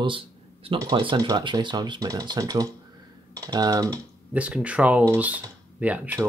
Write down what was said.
It's not quite central actually, so I'll just make that central. This controls the actual